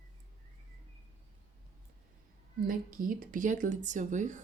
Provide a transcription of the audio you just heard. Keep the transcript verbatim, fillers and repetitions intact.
Накид п'ять лицьових.